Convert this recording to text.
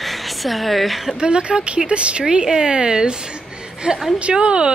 So, but look how cute the street is. And George.